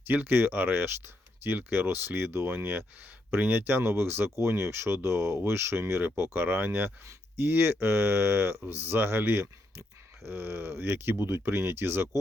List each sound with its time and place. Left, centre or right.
0.1 s speech: right